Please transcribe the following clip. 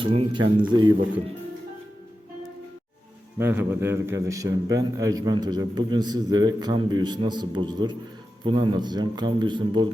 Olun, kendinize iyi bakın. Merhaba değerli kardeşlerim, ben Ercüment Hoca. Bugün sizlere kan büyüsü nasıl bozulur bunu anlatacağım. Kan büyüsünü